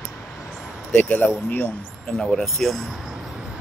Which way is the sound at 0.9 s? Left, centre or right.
Left.